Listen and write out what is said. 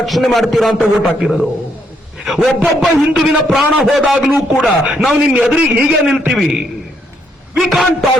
ರಕ್ಷಣೆ ಮಾಡ್ತೀರಾ ಅಂತ ಓಟ್ ಹಾಕಿರೋದು. ಒಬ್ಬೊಬ್ಬ ಹಿಂದುವಿನ ಪ್ರಾಣ ಹೋದಾಗಲೂ ಕೂಡ ನಾವು ನಿಮ್ಮ ಎದುರಿಗೆ ಹೀಗೆ ನಿಲ್ತೀವಿ. We can't.